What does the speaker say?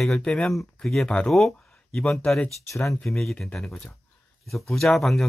빼면 그게 바로 이번 달에 지출한 금액이 된다는 거죠. 그래서 부자 방정.